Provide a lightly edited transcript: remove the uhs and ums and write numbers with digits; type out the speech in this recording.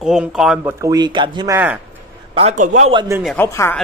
โครงกรบทกวีกันใช่ไหม ปรากฏว่าวันหนึ่งเนี่ยเขาพา